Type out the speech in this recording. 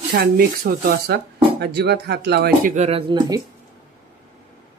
छान मिक्स होतो असा, अजिबात हात लावायची गरज नाही.